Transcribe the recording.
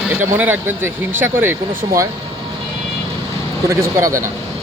এটা মনে রাখবেন যে হিংসা করে কোনো সময় কোনো কিছু করা যায় না।